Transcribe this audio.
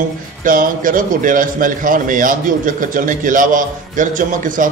टांग, करक और डेरा इस्माइल खान में आंधी और झक्खड़ चलने के अलावा गरज चमक के साथ।